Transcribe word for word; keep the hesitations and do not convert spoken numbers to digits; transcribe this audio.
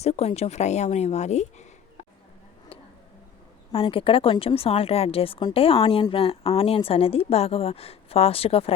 కొంచెం ఫ్రై అవనివ్వాలి. మనకి ఇక్కడ కొంచెం సాల్ట్ యాడ్ చేసుకుంటే ఆనియన్ ఆనియన్స్ అనేది బాగా ఫాస్ట్గా ఫ్రై.